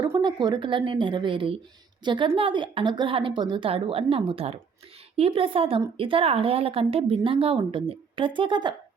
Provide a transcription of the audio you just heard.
కోరుకున్న కోరికలన్నీ నెరవేరి జగన్నాథి అనుగ్రహాన్ని పొందుతాడు అని నమ్ముతారు. ఈ ప్రసాదం ఇతర ఆలయాల కంటే భిన్నంగా ఉంటుంది. ప్రత్యేకత.